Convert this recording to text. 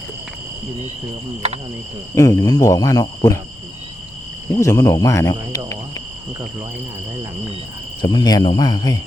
อยู่ในเสือมันอยู่ในเสือ เออ นี่มันบ่ออกมาเนาะ พุ้นน่ะ โอ้ แต่มันออกมาเนี่ย ลอยก็ออก มันก็ลอยหน้าลอยหลังนี่แหละ แต่มันแล่นออกมาเฮ้ย